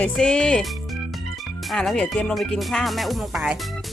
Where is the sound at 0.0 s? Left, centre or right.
Centre.